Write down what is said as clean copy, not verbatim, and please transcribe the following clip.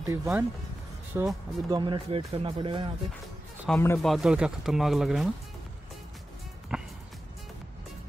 1। सो अभी 2 minute wait करना पड़ेगा यहाँ पे। सामने बादल क्या खतरनाक लग रहे हैं ना।